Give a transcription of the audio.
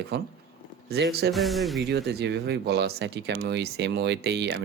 দেখুন, জেরক্স এর ভিডিওতে যেভাবেই বলা আছে ঠিক আমি ওই সেম ওয়েতেই আমি।